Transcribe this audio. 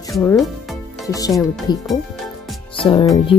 Tutorial to share with people. So you